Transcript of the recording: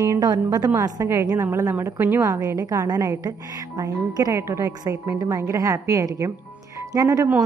നീണ്ട 9 മാസം കഴിഞ്ഞ് നമ്മൾ നമ്മുടെ കുഞ്ഞു വാവേനെ കാണാനായിട്ട് ഭയങ്കരമായിട്ടൊരു എക്സൈറ്റ്മെൻറ്റ്, ഭയങ്കര ഹാപ്പി ആയിരിക്കും. ഞാനൊരു